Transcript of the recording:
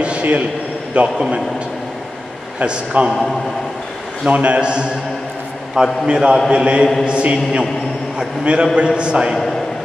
Official document has come known as Admirabile Signum, admirable sign.